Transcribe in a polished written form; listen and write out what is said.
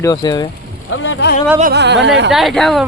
છે હવે. મને ટાઈટ આવે.